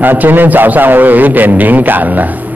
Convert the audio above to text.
啊，今天早上我有一点灵感了。